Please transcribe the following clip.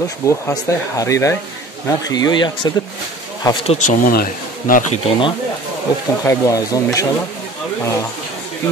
Бо ҳастай ҳарирай, нархи ё 170 сомонай нархи дона. Оптом хай бо арзон мешавад.